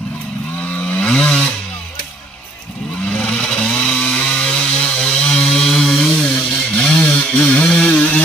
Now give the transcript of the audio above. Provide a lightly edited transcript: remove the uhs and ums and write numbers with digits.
(no speech)